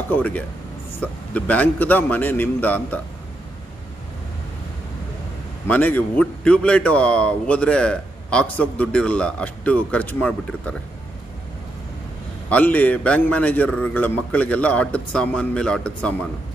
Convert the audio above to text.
ಅವ್ರಿಗೆ. ಇದು ಬ್ಯಾಂಕ್ದ ಮನೆ ನಿಮ್ದ ಅಂತ. ಮನೆಗೆ ಟ್ಯೂಬ್ಲೈಟ್ ಹೋದರೆ ಹಾಕ್ಸೋಕೆ ದುಡ್ಡಿರಲ್ಲ, ಅಷ್ಟು ಖರ್ಚು ಮಾಡಿಬಿಟ್ಟಿರ್ತಾರೆ. ಅಲ್ಲಿ ಬ್ಯಾಂಕ್ ಮ್ಯಾನೇಜರ್ಗಳ ಮಕ್ಕಳಿಗೆಲ್ಲ ಆಟದ ಸಾಮಾನು ಮೇಲೆ ಆಟದ ಸಾಮಾನು.